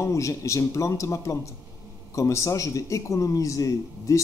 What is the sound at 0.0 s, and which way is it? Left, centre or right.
A man's voice, left.